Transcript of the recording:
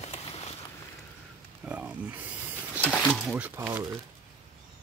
16 horsepower.